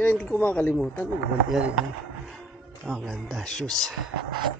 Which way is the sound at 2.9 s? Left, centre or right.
Centre.